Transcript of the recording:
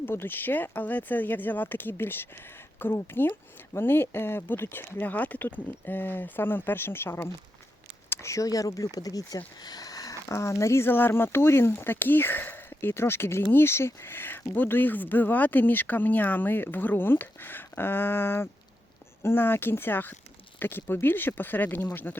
Будуть ще, але це я взяла такі більш крупні. Вони будуть лягати тут самим першим шаром. Що я роблю? Подивіться, нарізала арматурін таких і трошки длинніші. Буду їх вбивати між камнями в ґрунт. На кінцях такі побільше, посередині можна.